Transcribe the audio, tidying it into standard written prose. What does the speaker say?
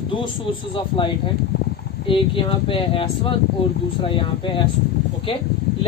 दो sources of light है, एक यहाँ पे S1 और दूसरा यहाँ पे S2। Okay.